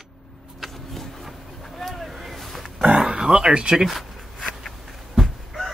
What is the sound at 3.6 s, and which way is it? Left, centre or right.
Speech, centre.